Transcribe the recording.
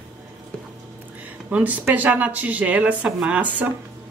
Vamos despejar na tigela essa massa.